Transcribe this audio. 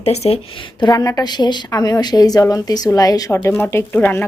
তো রান্নাটা শেষ, আমিও সেই জ্বলন্তি চুলায় শর্টে মটে একটু রান্না।